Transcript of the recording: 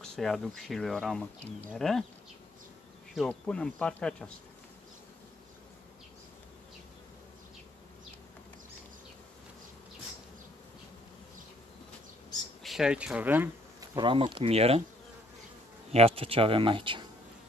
Să-i aduc și lui o ramă cu miere și o pun în partea aceasta. Și aici avem o ramă cu miere. Iată ce avem aici.